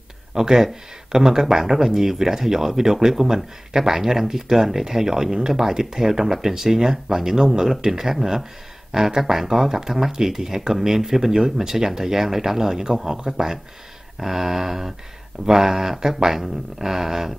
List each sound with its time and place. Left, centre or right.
0.3 s speech: centre